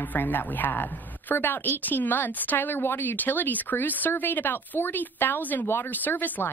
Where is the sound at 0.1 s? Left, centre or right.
Left.